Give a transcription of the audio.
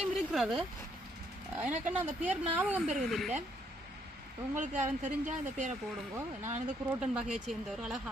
இருக்கிறது. எனக்கு அந்த பேர் ஞாபகம் பெறுவதில்லை. உங்களுக்கு யாரும் தெரிஞ்சால் அந்த பேரை போடுங்க. நான் இது குரோட்டன் வகையை சேர்ந்த ஒரு அழகா.